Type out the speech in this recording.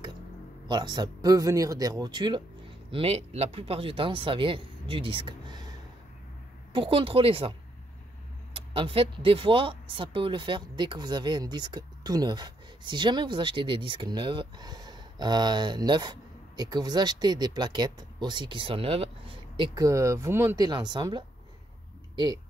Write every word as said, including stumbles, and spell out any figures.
Voilà, ça peut venir des rotules, mais la plupart du temps, ça vient du disque. Pour contrôler ça, en fait, des fois, ça peut le faire dès que vous avez un disque tout neuf. Si jamais vous achetez des disques neufs, euh, neufs et que vous achetez des plaquettes aussi qui sont neuves et que vous montez l'ensemble et